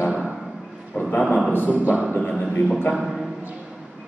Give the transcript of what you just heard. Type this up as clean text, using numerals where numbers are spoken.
Pertama bersumpah dengan negeri Mekah.